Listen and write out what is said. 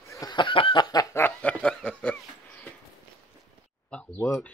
That'll work.